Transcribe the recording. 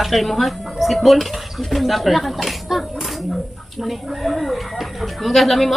Soccer mo ha? Basketball? Soccer. Mani. Guys, lami mo.